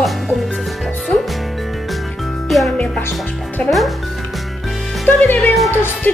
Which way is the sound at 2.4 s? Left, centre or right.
Centre.